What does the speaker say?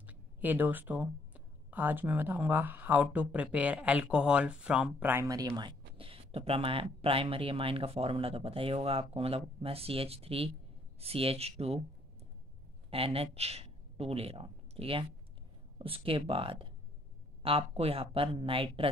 हे दोस्तों, आज मैं बताऊंगा how to prepare alcohol from primary amine. तो प्राइमरी अमाइन का फॉर्मूला तो पता ही होगा आपको, मतलब मैं CH3 CH2 NH2 ले रहा हूँ, ठीक है। उसके बाद आपको यहाँ पर नाइट्रस।